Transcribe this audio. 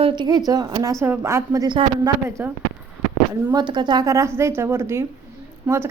घ्यायचं आणि असं आतमध्ये सारण दाबायचं आणि मोदकाचा आकार असं द्यायचा वरती. मोदक.